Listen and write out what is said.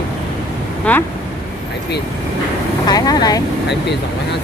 ฮะ ขายปิด ขายเท่าไหร่ ขายปิด250